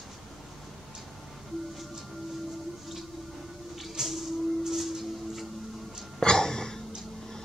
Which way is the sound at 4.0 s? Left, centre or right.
Centre.